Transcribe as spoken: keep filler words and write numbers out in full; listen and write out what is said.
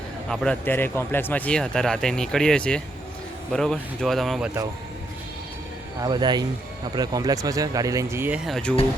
આપણે અત્યારે કોમ્પ્લેક્સમાં છીએ, અત્યારે રાતે નીકળીએ છીએ, બરોબર. જો તમને બતાવો, આ બધા અહીં આપણે કોમ્પ્લેક્સમાં છે, ગાડી લઈને જઈએ હજુ.